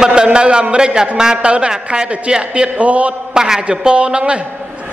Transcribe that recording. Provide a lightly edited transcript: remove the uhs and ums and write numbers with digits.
បើទៅនៅអាមេរិក អាត្មាទៅអាខែត្រជាក់ទៀត អូ ប៉ះអាចពោហ្នឹងឯង។